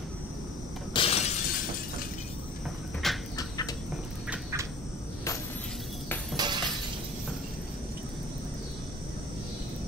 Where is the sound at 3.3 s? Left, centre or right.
Centre.